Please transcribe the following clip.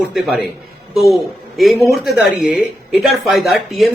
করতে পারে। তো এই মুহূর্তে দাঁড়িয়ে এটার ফায়দা টিএমসি।